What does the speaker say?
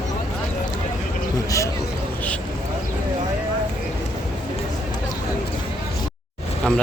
মাশাআল্লাহ, মাশাআল্লাহ। আমরা।